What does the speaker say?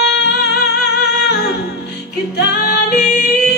Kita.